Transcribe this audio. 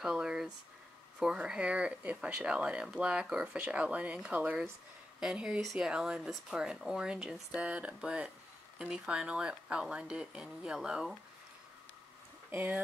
Colors for her hair, if I should outline it in black or if I should outline it in colors. And here you see I outlined this part in orange instead, but in the final I outlined it in yellow. And